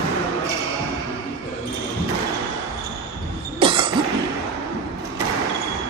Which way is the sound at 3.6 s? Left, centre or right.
Centre.